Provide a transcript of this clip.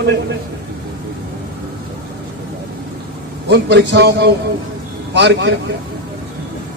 ने उन परीक्षाओं को पार किया।